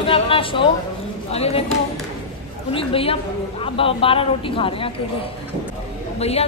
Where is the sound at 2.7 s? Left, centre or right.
Centre.